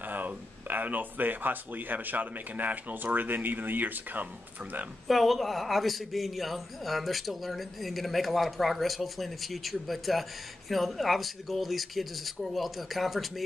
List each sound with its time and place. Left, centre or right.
0.0 s speech: right
5.0 s a man's voice: centre